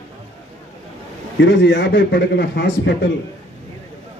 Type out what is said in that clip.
ఈరోజు 50 పడకల హాస్పిటల్.